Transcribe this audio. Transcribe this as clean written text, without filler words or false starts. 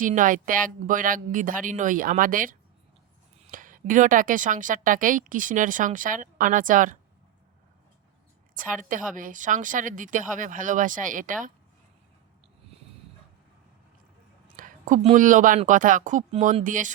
নয়, ত্যাগ বৈরাগ্যধারী নই। আমাদের গৃহটাকে, সংসারটাকেই কৃষ্ণের সংসার অনাচার ছাড়তে হবে, সংসারে দিতে হবে ভালোবাসা। এটা খুব মূল্যবান কথা, খুব মন দিয়ে।